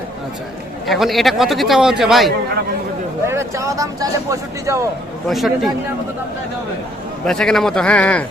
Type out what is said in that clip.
আচ্ছা, এখন এটা কত কি চাওয়া হচ্ছে ভাই? এটা চাওয়া দাম চাইলে 65 যাবো। 65 বেচা কেনা মতো। হ্যাঁ।